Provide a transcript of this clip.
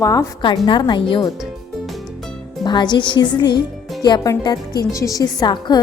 वाफ काढणार नाही आहोत. भाजी शिजली की आपण त्यात किंचितशी साखर.